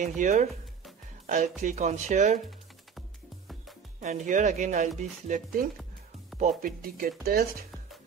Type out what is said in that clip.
In here I'll click on share, and here again I'll be selecting Popit DK test.